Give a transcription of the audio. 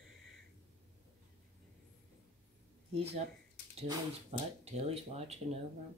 He's up Tilly's butt. Tilly's watching over him.